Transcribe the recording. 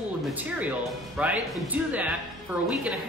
Of material, right? And do that for a week and a